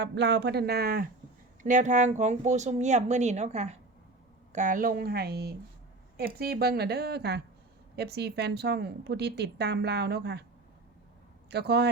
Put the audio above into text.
ลาวพัฒนา แนวทางของปู่ซุ่มเงียบเมื่อนี้เนาะค่ะ ก็ลงให้ FC เบิ่งนะเด้อค่ะ FC แฟนช่องผู้ที่ติดตามลาวเนาะค่ะ ก็ขอให้